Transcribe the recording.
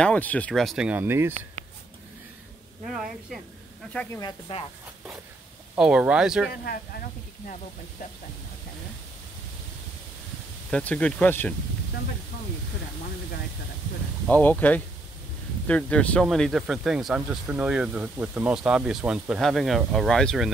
Now it's just resting on these. No, I understand. I'm talking about the back. Oh, a riser? I don't think you can have open steps anymore, can you? That's a good question. Somebody told me you couldn't. One of the guys said I couldn't. Oh, okay. There's so many different things. I'm just familiar with the most obvious ones, but having a riser in